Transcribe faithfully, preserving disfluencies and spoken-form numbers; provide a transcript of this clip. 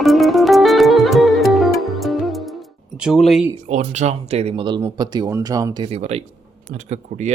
ஜூலை ஒன்றாம் தேதி முதல் முப்பத்தி ஒன்றாம் தேதி வரை இருக்கக்கூடிய.